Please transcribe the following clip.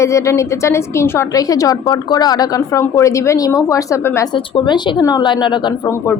যেটা নিতে চান স্ক্রিনশট রেখে ঝটপট করে অর্ডার কনফার্ম করে দিবেন। ইমো হোয়াটসঅ্যাপে মেসেজ করবেন, সেখানে online order confirm করবেন।